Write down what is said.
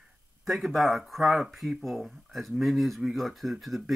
Think about a crowd of people, as many as we go to the big.